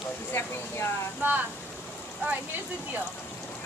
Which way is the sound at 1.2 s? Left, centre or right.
Right.